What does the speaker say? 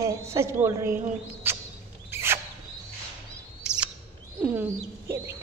है, सच बोल रही हूँ। ये देख।